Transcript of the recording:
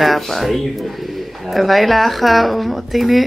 Slapen. 7 uur. En wij lagen om 10 uur.